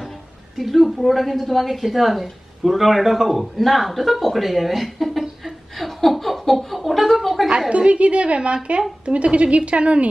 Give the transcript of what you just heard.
টিকলু, পুরোটা কিন্তু তোমাকে খেতে হবে। পুরোটা আমার এটাও খাবো? না, ওটা তো পকেটে যাবে। ওটা তো পকেটে যাবে। আর তুমি কি দেবে মাকে? তুমি তো কিছু গিফট আনোনি।